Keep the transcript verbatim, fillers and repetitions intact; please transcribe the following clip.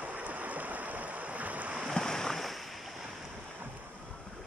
(no speech)